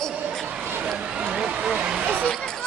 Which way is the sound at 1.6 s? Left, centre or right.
Right.